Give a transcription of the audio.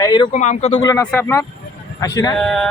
এরকম আম কতগুলো আছে আপনার? আসি না?